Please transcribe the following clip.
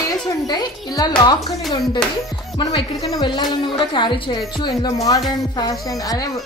ఉంటాయి, ఇలా లాక్ అనేది ఉంటుంది. మనం ఎక్కడికైనా వెళ్ళాలన్నా కూడా క్యారీ చేయొచ్చు. ఇందులో మోడర్న్ ఫ్యాషన్ అనే.